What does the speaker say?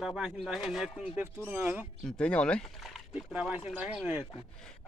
Trabalhar em cima da genética não tem futuro não, viu? Não tem não, né? Tem que trabalhar em cima da genética.